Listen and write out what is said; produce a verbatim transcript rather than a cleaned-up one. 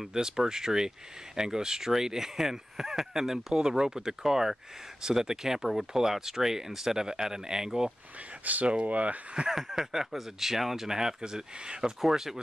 This birch tree and go straight in and then pull the rope with the car so that the camper would pull out straight instead of at an angle. So uh, that was a challenge and a half because it, of course it was.